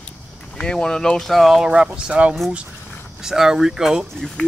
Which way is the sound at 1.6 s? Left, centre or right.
Centre.